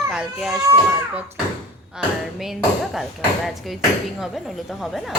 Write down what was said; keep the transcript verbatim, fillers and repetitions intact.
কালকে আসবে মালপত্র, আর মেন যেটা কালকে হবে। আজকে ওই চিপিং হবে, নইলে তো হবে না।